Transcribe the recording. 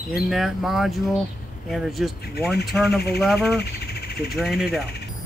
in that module, and it's just one turn of a lever to drain it out.